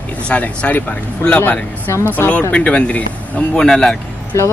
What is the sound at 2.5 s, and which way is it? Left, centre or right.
Speech, left.